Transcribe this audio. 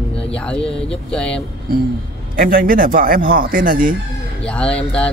Vợ giúp cho em. Ừ. Em cho anh biết là vợ em họ tên là gì? Vợ em tên.